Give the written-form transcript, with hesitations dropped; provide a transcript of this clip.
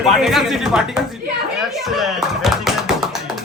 Vatican City, Vatican City. Excellent, Vatican City.